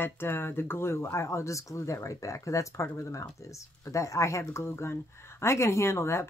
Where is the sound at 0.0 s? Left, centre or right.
Left.